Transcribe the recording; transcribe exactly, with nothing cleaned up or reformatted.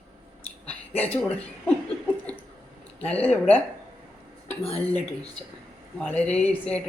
ഭയങ്കര ചൂട്, നല്ല ചൂട്, നല്ല ടേസ്റ്റ്, വളരെ ഈസിയായിട്ട്.